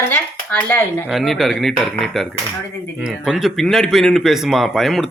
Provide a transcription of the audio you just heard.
நல்லா என்ன? நீட்டாக இருக்கு, நீட்டாக இருக்கு, நீட்டாக இருக்கு. அப்படிதான் தெரியுது. கொஞ்சம் பின்னாடி போய் நின்று பேசுமா, பயமுறுத்த.